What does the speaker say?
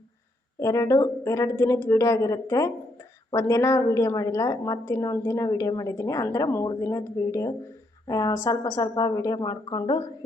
ಎರಡು ದಿನದ ವೀಡಿಯೋ ಆಗಿರುತ್ತೆ. ಒಂದಿನ ವೀಡಿಯೋ ಮಾಡಿಲ್ಲ, ಮತ್ತು ಇನ್ನೊಂದು ದಿನ ವೀಡಿಯೋ ಮಾಡಿದ್ದೀನಿ. ಅಂದರೆ 3 ದಿನದ ವೀಡಿಯೋ ಸ್ವಲ್ಪ ಸ್ವಲ್ಪ ವೀಡಿಯೋ ಮಾಡಿಕೊಂಡು.